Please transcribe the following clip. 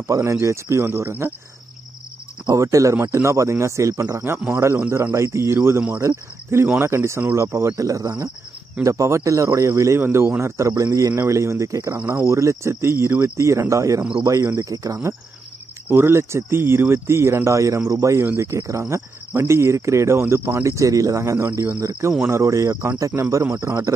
15 HP வந்து வருங்க. Power tiller மட்டும்தான் பார்த்தீங்கன்னா சேல் பண்ணுறாங்க. மாடல் வந்து 2020 மாடல், தெளிவான கண்டிஷன் உள்ள பவர் டில்லர் தாங்க. இந்த பவர் டில்லருடைய விலை வந்து ஓனர் தரப்புலேருந்து என்ன விலை வந்து கேட்குறாங்கன்னா 1,22,000 ரூபாய் வந்து கேட்குறாங்க. 1,22,000 ரூபாய் வந்து கேட்குறாங்க. வண்டி இருக்கிற இடம் வந்து பாண்டிச்சேரியில் தாங்க அந்த வண்டி வந்திருக்கு. ஓனருடைய கான்டாக்ட் நம்பர் மற்றும் அட்ரஸ்.